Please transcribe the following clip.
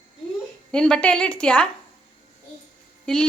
ನಿನ್ನ ಬಟ್ಟೆ ಎಲ್ಲಿ ಇಡ್ತೀಯಾ? ಇಲ್ಲಿ.